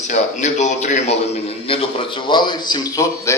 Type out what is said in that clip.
Недоотримали, ми недопрацювали 710.